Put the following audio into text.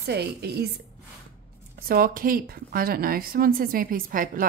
See, it is, so I'll keep, I don't know, if someone sends me a piece of paper,